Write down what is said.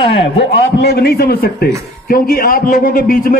है वो आप लोग नहीं समझ सकते, क्योंकि आप लोगों के बीच में।